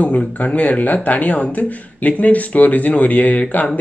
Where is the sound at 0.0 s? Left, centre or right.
Left.